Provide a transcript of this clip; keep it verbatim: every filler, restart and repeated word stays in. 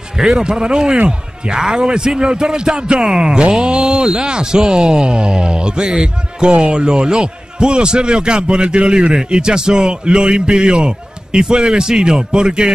Cero para Danubio. Thiago Vecino, el autor del tanto. Golazo de Cololó. Pudo ser de Ocampo en el tiro libre y Chazo lo impidió. Y fue de Vecino porque...